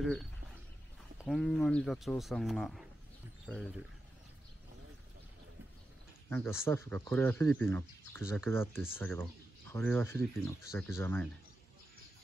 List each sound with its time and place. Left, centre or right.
0.0 s speech: centre
6.2 s speech: centre